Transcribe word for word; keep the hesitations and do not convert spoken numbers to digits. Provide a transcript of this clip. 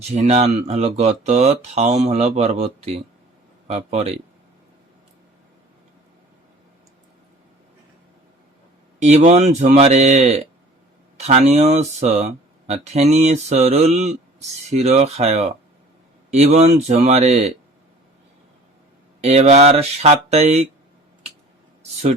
ঝিনান হলো গত, থাউম হলো পরবর্তী বা পরে। ইবন ঝুমারে থানিয়স থেনিসরুল শিরখায়। ইবন ঝুমারে এবার সাপ্তাহিক।